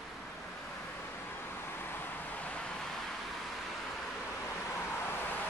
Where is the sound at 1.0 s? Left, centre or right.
Left; by 3.5 s centre.